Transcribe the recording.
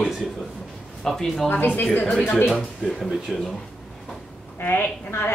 His head first. Puffy, no. Puffy, stay still, don't be naughty. Temperature, no? Right, cannot.